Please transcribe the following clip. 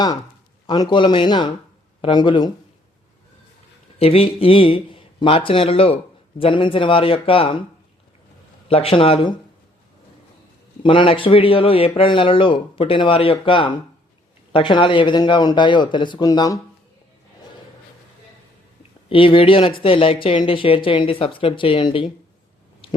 అనుకూలమైన రంగులు. ఇవి ఈ మార్చి నెలలో జన్మించిన వారి యొక్క లక్షణాలు. మన నెక్స్ట్ వీడియోలో ఏప్రిల్ నెలలో పుట్టిన వారి యొక్క లక్షణాలు ఏ విధంగా ఉంటాయో తెలుసుకుందాం. ఈ వీడియో నచ్చితే లైక్ చేయండి, షేర్ చేయండి, సబ్స్క్రైబ్ చేయండి.